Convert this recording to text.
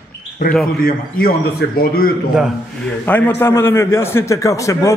Pred sudijama. I onda se boduju, to Da. Ajmo tamo da mi objasnite kako se boduje.